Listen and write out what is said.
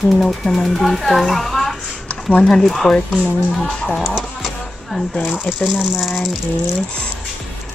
Note naman dito, 149 siya. And then, ito naman is